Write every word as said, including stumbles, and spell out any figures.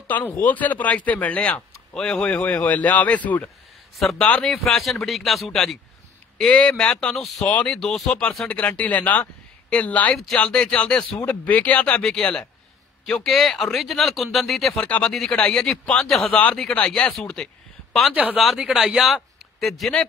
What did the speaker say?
تہانوں ہول سیل پرائس تے ملنے آ۔ اوئے ہوئے ہوئے ہوئے، لیاوے سوٹ، سردارنی فیشن بوتیک دا سوٹ آ جی ایہہ۔ میں تہانوں سو نہیں، دو سو پرسنٹ گارنٹی لینا، ایہہ لائیو چلدے چلدے سوٹ وکیا تاں وکیا لے، کیونکہ اوریجنل کندن دی تے فرخ آبادی دی کڈھائی ہے جی۔ پنج ہزار دی کڈھائی ہے اس سوٹ تے، پنج ہزار دی کڈھائی آ تے جیہنے۔